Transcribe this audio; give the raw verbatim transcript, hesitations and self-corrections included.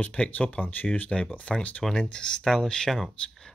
Was picked up on Tuesday, but thanks to an interstellar shout.